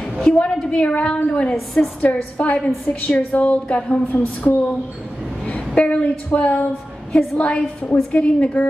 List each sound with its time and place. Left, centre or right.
0.2 s a woman's voice: centre
0.8 s a woman's voice: left